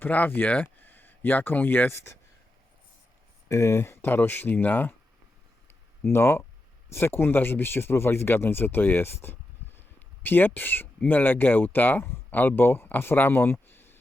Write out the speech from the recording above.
Prawie jaką jest ta roślina. No, sekunda, żebyście spróbowali zgadnąć, co to jest. Pieprz melegeuta albo Aframon.